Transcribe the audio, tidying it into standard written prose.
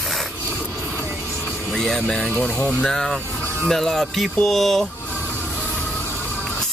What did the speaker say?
But yeah, man, going home now. Met a lot of people.